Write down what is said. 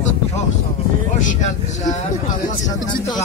Çox sağ ol. Xoş gəlmisən. Allah səndən.